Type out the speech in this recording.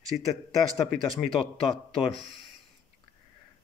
Sitten tästä pitäisi mitottaa toi.